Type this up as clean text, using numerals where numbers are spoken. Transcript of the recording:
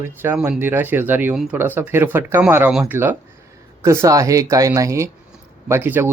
च्या मंदिराशेजारी येऊन थोडासा फेरफटका मारा म्हटलं, कसं आहे काय नाही बाकीच्या.